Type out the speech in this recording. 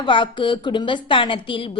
வாக்கு குடும்பஸ்தானத்தில்.